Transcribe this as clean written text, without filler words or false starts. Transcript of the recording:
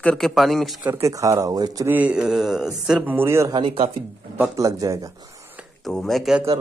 करके पानी मिक्स करके खा रहा हूँ। एक्चुअली सिर्फ मुरी और हनी काफ़ी वक्त लग जाएगा, तो मैं क्या कर